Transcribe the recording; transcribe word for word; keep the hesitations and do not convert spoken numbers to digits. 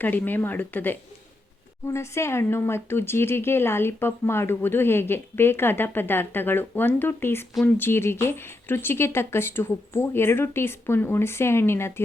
ಕಡಿಮೆ ಮಾಡುತ್ತದೆ. ಹುಣಸೆ ಹಣ್ಣು ಮತ್ತು ಜೀರಿಗೆ ಲಾಲಿಪಾಪ್ ಮಾಡುವುದು ಹೇಗೆ? ಬೇಕಾದ ಪದಾರ್ಥಗಳು: ಒಂದು ಟೀ ಸ್ಪೂನ್ ಜೀರಿಗೆ, ರುಚಿಗೆ ತಕ್ಕಷ್ಟು ಉಪ್ಪು, ಎರಡು ಟೀ ಸ್ಪೂನ್ ಹುಣಸೆಹಣ್ಣಿನ.